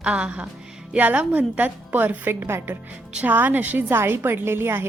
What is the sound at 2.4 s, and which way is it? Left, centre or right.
Speech, right.